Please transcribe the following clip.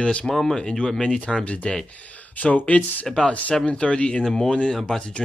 Mama and do it many times a day. So it's about 7:30 in the morning. I'm about to drink.